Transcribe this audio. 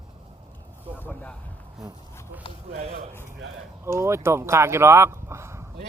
โอ้ย ต้มคักอยู่ดอก